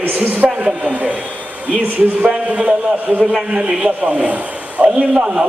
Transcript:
Swiss bank ಅಂತಂತೇಳಿ. ಈ Swiss ಬ್ಯಾಂಕ್ಗಳೆಲ್ಲ ಸ್ವಿಟ್ಜರ್ಲ್ಯಾಂಡ್ನಲ್ಲಿ ಇಲ್ಲ ಸ್ವಾಮಿ. ಅಲ್ಲಿಂದ.